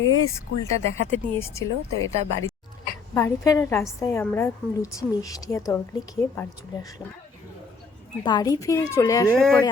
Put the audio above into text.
স্কুলটা দেখাতে নিয়ে এসেছিলো, তো এটা বাড়ি বাড়ি ফেরার রাস্তায় আমরা লুচি, মিষ্টি আর তরকারি খেয়ে বাড়ি চলে আসলাম। বাড়ি ফিরে চলে আসার পরে।